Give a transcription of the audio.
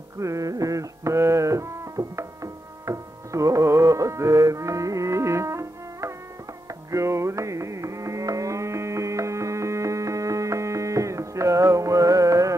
Krishna Sodari Gauri Shyama.